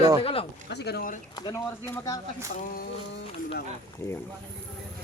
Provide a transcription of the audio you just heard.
Teka lang. Kasi ganong oras din magkakasi pang ano ba ako? Ayan.